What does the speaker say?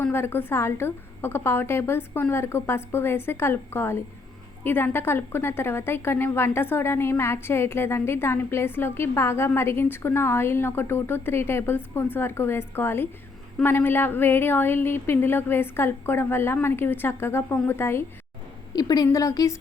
వరకు సాల్ట్, ఒక పావు టేబుల్ స్పూన్ వరకు పసుపు వేసి కలుపుకోవాలి. ఇదంతా కలుపుకున్న తర్వాత ఇక్కడ నేను వంట సోడాని ఏం యాడ్ చేయట్లేదండి. దాని ప్లేస్లోకి బాగా మరిగించుకున్న ఆయిల్ని ఒక 2 to 3 tablespoons వరకు వేసుకోవాలి. మనం ఇలా వేడి ఆయిల్ని పిండిలోకి వేసి కలుపుకోవడం వల్ల మనకి ఇవి చక్కగా పొంగుతాయి. ఇప్పుడు ఇందులోకి